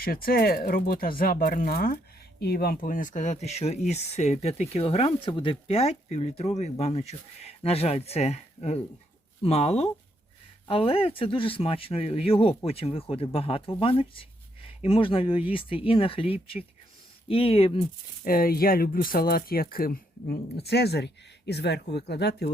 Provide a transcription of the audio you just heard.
Що це робота Забарна, і вам повинна сказати, що із 5 кг це буде 5 півлітрових баночок. На жаль, це мало, але це дуже смачно. Його потім виходить багато в баночці, і можна його їсти і на хлібчик. І я люблю салат як Цезарь, і зверху викладати.